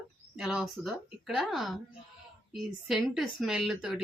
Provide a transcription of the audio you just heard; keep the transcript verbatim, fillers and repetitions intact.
ఎలా వస్తుందో. ఇక్కడ ఈ సెంట్ స్మెల్ తోటి.